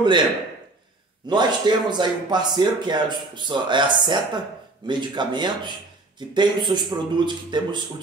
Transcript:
Problema. Nós temos aí um parceiro que é a Seta Medicamentos, que tem os seus produtos que temos